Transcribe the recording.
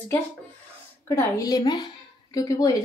के कढ़ाई ले मैं, क्योंकि वो है।